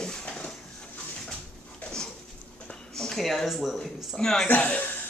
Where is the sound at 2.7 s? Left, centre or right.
Centre.